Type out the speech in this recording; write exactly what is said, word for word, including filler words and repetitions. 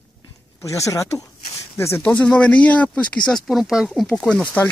Pues ya hace rato. Desde entonces no venía, pues quizás por un, un poco de nostalgia.